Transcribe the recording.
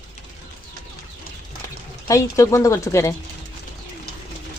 এই চোখ বন্ধ করছো কেন?